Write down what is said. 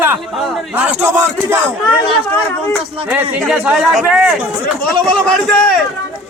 Last over. তিনটে 6 লাগবে। বলো বলো বাড়িতে।